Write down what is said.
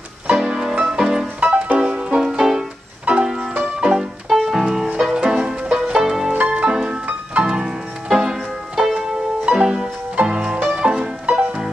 (no speech)